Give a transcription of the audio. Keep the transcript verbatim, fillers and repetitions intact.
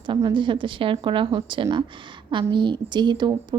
আপনাদের সাথে শেয়ার করা হচ্ছে না। আমি যেহেতু।